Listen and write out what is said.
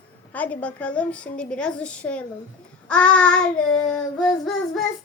Hadi bakalım şimdi biraz uçalım. Arı vız vız vız.